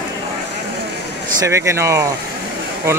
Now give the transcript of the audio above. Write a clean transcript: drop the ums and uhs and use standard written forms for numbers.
Se ve que no, o